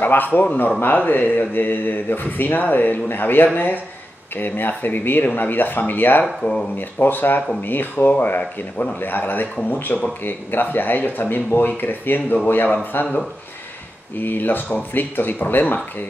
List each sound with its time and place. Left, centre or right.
0.0 s speech: left
6.2 s speech: centre
7.0 s speech: left
14.1 s speech: left